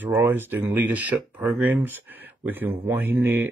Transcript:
Rise, doing leadership programs, working with wahine.